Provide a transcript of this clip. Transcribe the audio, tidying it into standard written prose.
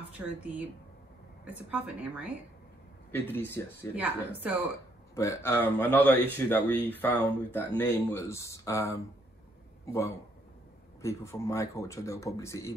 After it's a prophet name, right? Idris, yes. It is, yeah. So, but another issue that we found with that name was, well, people from my culture, they'll probably say